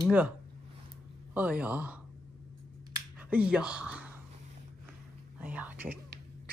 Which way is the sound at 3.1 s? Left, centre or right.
Centre.